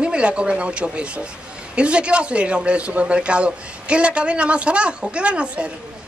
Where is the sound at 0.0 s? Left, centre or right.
Right.